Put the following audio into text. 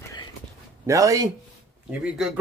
Nellie, you be good.